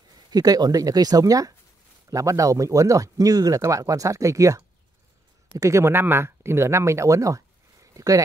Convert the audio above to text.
Khi cây ổn định là cây sống nhá, là bắt đầu mình uốn rồi, như là các bạn quan sát cây kia. Thì cây kia một năm mà, thì nửa năm mình đã uốn rồi. Thì cây này.